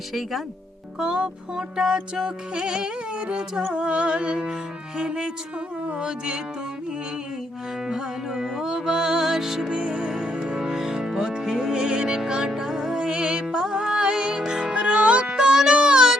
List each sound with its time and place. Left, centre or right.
0.1 s speech: centre
0.9 s music: centre
7.9 s music: centre